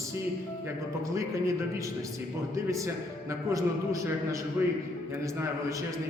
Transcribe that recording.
Всі якби покликані до вічності. Бог дивиться на кожну душу, як на живий, я не знаю, величезний.